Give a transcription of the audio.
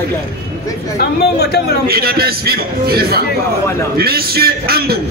Ambongo tambola. UDPS viva. Viva. Monsieur Ambongo.